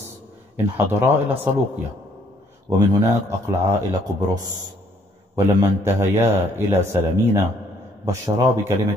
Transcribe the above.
انحدرا إلى سلوقيا، ومن هناك أقلعا إلى قبرص. ولما انتهيا إلى سلامينا بشرا بكلمة.